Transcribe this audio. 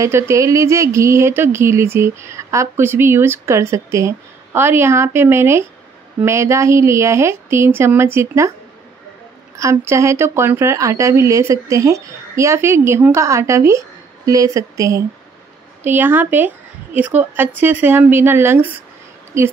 तो तेल लीजिए, घी है तो घी लीजिए, आप कुछ भी यूज़ कर सकते हैं। और यहाँ पे मैंने मैदा ही लिया है 3 चम्मच जितना। आप चाहे तो कॉर्नफ्लोर आटा भी ले सकते हैं या फिर गेहूं का आटा भी ले सकते हैं। तो यहाँ पे इसको अच्छे से हम बिना लंग्स इस।